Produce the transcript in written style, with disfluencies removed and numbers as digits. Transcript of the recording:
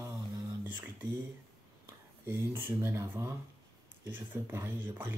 On en a discuté. Et une semaine avant, j'ai fait pareil, j'ai pris.